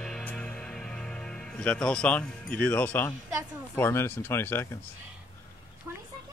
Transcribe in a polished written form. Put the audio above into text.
Is that the whole song? You do the whole song? That's the whole song. 4 minutes and 20 seconds. 20 seconds?